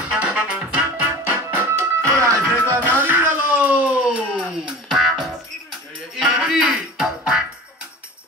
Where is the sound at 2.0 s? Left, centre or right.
Right.